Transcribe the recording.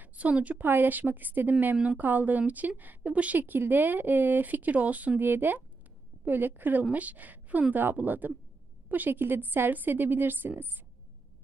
Sonucu paylaşmak istedim memnun kaldığım için ve bu şekilde fikir olsun diye de böyle kırılmış fındığa buladım. Bu şekilde de servis edebilirsiniz.